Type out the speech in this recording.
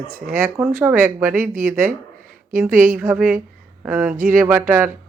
এখন সব একবারেই দিয়ে দেয়, কিন্তু এইভাবে জিরে বাটার।